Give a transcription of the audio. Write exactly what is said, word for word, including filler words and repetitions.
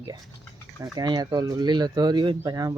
ગયા, કારણ કે અહીંયા તો લીલો ધોરી હોય ને પછી આમ.